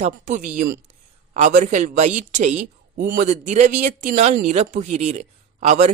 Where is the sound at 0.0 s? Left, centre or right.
Right.